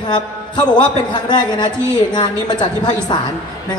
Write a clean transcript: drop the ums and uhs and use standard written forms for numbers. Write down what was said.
ครับเขาบอกว่าเป็นครั้งแรกเลยนะที่งานนี้มาจัดที่ภาคอีสานนะ